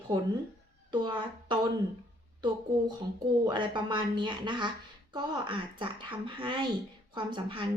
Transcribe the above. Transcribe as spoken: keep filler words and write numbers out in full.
ผล ตัวตน ตัวกูของกูอะไรประมาณนี้นะคะ ก็อาจจะทำให้ความสัมพันธ์